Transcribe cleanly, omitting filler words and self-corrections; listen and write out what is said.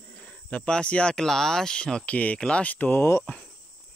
Lepas ya clutch. Okey, clutch tu.